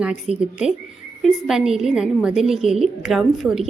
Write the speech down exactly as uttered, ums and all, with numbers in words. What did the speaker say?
ಸಿಗುತ್ತೆ. ಫ್ರೆಂಡ್ಸ್, ಬನ್ನಿ, ಇಲ್ಲಿ ನಾನು ಮೊದಲಿಗೆ ಇಲ್ಲಿ ಗ್ರೌಂಡ್ ಫ್ಲೋರಿಗೆ.